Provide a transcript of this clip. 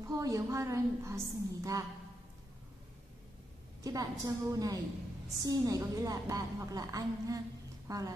공포 영화를 봤습니다. Cái bạn Jungwoo này, 씨 này có nghĩa là bạn hoặc là anh ha, hoặc là.